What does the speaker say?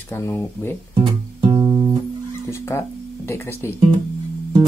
Kanu B, terus ka D kresti.